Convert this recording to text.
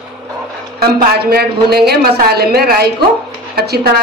हम 5 मिनट भूनेंगे मसाले में राई को अच्छी तरह।